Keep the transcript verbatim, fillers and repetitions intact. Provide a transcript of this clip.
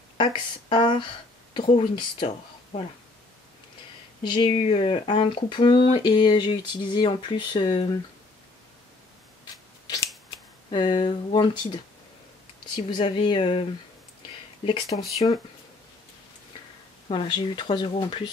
Axe Art Drawing Store. Voilà. J'ai eu euh, un coupon et j'ai utilisé en plus euh, euh, Wanted. Si vous avez euh, l'extension. Voilà, j'ai eu trois euros en plus.